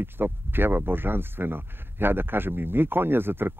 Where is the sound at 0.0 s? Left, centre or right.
Right.